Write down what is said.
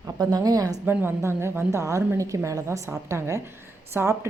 அப்போ தாங்க என் ஹஸ்பண்ட் வந்தாங்க. வந்து 6 மணிக்கு மேலே தான் சாப்பிட்டாங்க. சாப்பிட்டு.